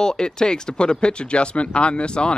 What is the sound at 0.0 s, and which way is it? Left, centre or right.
Speech, left.